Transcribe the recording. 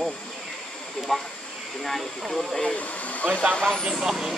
គេបោះពីថ្ងៃគេជូនទេអើយតាមបងយើងបោះ។